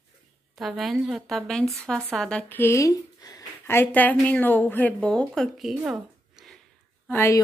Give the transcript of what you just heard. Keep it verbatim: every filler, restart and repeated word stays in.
Tá vendo? Já tá bem disfarçado aqui. Aí terminou o reboco aqui, ó. Aí.